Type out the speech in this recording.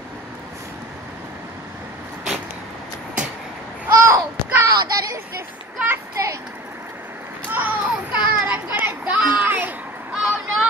Oh God, that is disgusting! Oh God, I'm gonna die! Oh no!